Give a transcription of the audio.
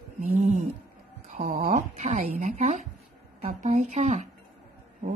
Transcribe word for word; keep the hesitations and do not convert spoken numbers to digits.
นี่ ขอไข่นะคะ ต่อไปค่ะ